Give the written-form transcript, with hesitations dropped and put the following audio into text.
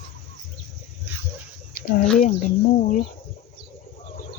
ปลาเลี้ยงเป็นหมู่อยู่